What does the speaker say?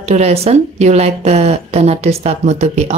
Duration you like the Danadistafmu to be